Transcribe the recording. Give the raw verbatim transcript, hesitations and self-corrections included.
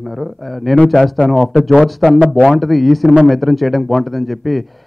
నేను చేస్తాను after George అన్న బాగుంటుంది, ఈ సినిమా మీ ఇద్దరం చేయడానికి బాగుంటుంది అని చెప్పి.